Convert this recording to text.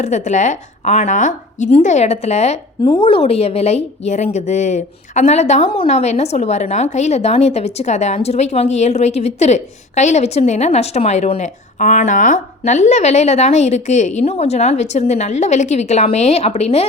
விரதத்தில். ஆனால் இந்த இடத்துல நூலுடைய விலை இறங்குது. அதனால் தாமுனாவை என்ன சொல்லுவாருன்னா, கையில் தானியத்தை வச்சுக்காத, 5 ரூபாய்க்கு வாங்கி 7 ரூபாய்க்கு வித்துரு, கையில் வச்சுருந்தேன்னா நஷ்டமாயிரும்னு. ஆனால் நல்ல விலையில தானே இருக்குது, இன்னும் கொஞ்ச நாள் வச்சுருந்து நல்ல விலைக்கு விற்கலாமே அப்படின்னு.